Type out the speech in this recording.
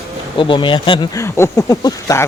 โอ้ บ่แม่น โอ้ ตา